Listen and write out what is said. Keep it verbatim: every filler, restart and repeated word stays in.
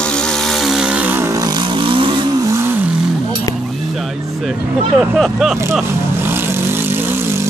Oh, Scheiße.